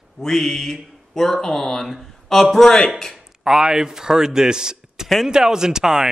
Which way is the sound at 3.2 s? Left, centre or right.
Centre.